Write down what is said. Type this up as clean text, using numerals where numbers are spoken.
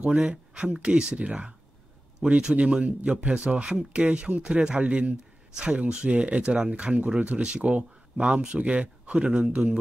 낙원에 함께 있으리라. 우리 주님은 옆에서 함께 형틀에 달린 사형수의 애절한 간구를 들으시고 마음속에 흐르는 눈물.